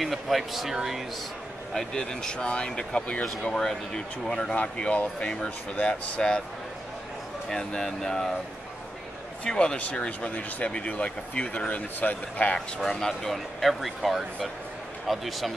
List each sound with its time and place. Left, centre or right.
0.0 s speech: centre
1.7 s speech: centre
4.3 s speech: left
7.4 s speech: centre
9.5 s speech: centre
9.8 s speech: left
13.0 s speech: centre